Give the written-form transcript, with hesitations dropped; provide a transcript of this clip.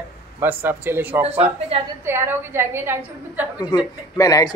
बस सब चले शॉप पर। शॉप पे जाते तैयार होके जाएंगे, नाइट सूट में जा भी नहीं सकते। मैं नाइट।